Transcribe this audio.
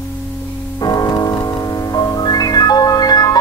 (no speech)